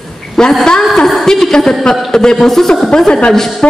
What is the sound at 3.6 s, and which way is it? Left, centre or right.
Music, left.